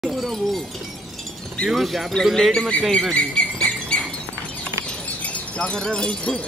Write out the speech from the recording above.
पूरा वो पीयूष, तू लेट मत कहीं पे भी। क्या कर रहा है भाई?